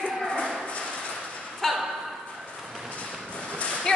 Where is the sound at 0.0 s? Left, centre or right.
Centre.